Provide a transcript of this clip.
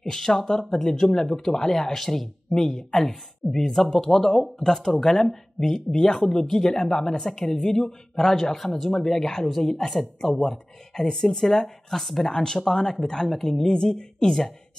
الشاطر بدل الجملة بيكتب عليها 20، 100، 1000، بيظبط وضعه بدفتر وقلم، بياخد له دقيقة الآن بعد ما أنا أسكر الفيديو براجع الخمس جمل، بيلاقي حاله زي الأسد. طورت. هذه السلسلة غصبا عن شيطانك بتعلمك الإنجليزي إذا.